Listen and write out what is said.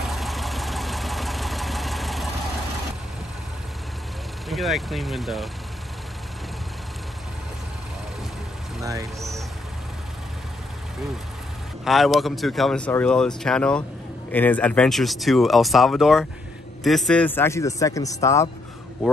Look at that clean window. Nice. Ooh. Hi, welcome to Kelvin Arriola's channel in his adventures to El Salvador. This is actually the second stop. We're